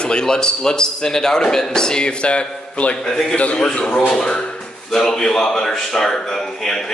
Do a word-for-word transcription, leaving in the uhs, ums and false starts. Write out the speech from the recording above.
Let's let's thin it out a bit and see if that like doesn't I think if we use work. a roller, that'll be a lot better start than hand.